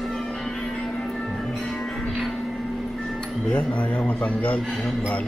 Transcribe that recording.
Ayan, ayaw matanggal. Ayan, bahala.